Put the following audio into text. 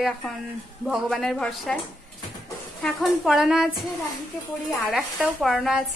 এখন ভগবানের ভরসায়। এখন পড়ানো আছে রাহিকে পড়ি, আর একটাও পড়ানো আছে।